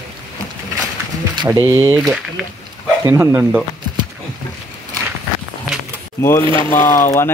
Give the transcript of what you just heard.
ಅಡೇಗೆ ತಿನ್ನೊಂದುಂಡು. ಮೂಲ ನಮ್ಮ ವನ.